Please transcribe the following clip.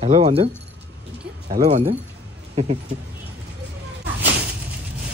Hello भनिदेऊ, hello भनिदेऊ।